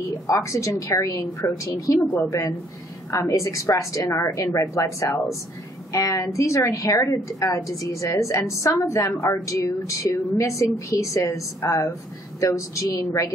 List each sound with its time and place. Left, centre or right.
0.3 s a woman's voice: left